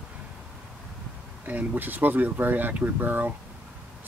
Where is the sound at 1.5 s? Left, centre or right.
Right.